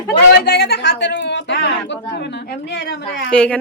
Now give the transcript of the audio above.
ওই জায়গাতে হাতের অত প্রণাম করতে হবে না। এমনি এরম। এখানে।